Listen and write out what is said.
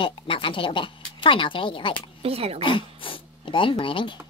Melt Santa a little bit. Try and melt it, like, Let me just have a little go. It burns one, I think.